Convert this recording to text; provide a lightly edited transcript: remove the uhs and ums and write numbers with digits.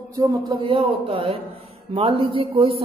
जो मतलब यह होता है, मान लीजिए कोई।